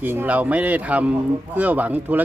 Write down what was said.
ริงเราไม่ได้ทำเพื่อหวังธุร